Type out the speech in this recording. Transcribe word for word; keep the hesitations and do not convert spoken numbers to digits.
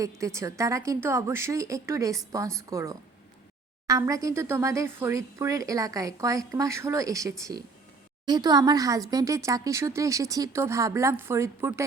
দেখতেছো তারা কিন্তু অবশ্যই একটু রেসপন্স করো। আমরা কিন্তু তোমাদের ফরিদপুরের এলাকায় কয়েক মাস হলো এসেছি। যেহেতু আমার হাজব্যান্ডের চাকরি সূত্রে এসেছি, তো ভাবলাম ফরিদপুরটা।